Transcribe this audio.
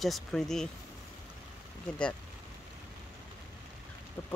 Just pretty. Look at that. The